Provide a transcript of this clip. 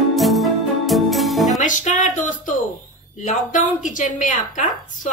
नमस्कार दोस्तों, lockdown kitchen में आपका स्वागत।